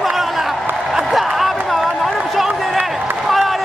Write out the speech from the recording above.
ပါလားအသက်အားပေးပါပါနောက်တော့မရှုံးသေးနဲ့ပါလာ။